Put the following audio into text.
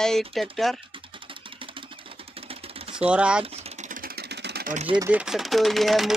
एक ट्रैक्टर स्वराज, और ये देख सकते हो ये है।